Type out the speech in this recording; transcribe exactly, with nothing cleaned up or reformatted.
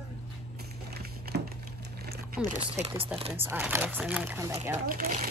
I'm gonna just take this stuff inside first and then come back out.